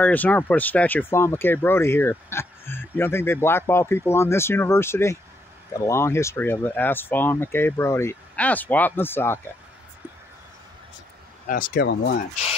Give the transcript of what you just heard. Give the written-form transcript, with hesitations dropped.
Armor put a statue of Fawn McKay Brodie here. You don't think they blackball people on this university? Got a long history of it. Ask Fawn McKay Brodie. Ask Wat Misaka. Ask Kevin Lynch.